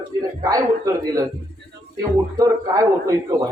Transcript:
तिने काय उत्तर दिलं, ते उत्तर काय होतं इतकं.